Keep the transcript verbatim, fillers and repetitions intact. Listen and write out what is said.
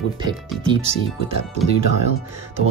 Would pick the Deep Sea with that blue dial, the one.